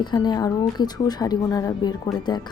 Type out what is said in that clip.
এখানে আরও কিছু শাড়ি ওনারা বের করে।